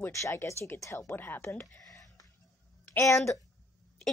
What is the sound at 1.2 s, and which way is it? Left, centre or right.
Speech, left.